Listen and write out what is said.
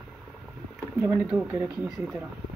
जो मैंने धो के रखी इसी तरह।